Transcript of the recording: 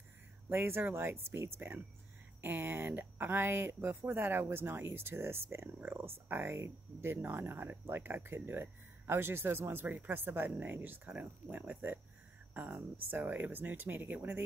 LaserLyte Speed Spin. And before that, I was not used to the spin reels. I did not know how to, like, I couldn't do it. I was just those ones where you press the button and you just kind of went with it. So it was new to me to get one of these.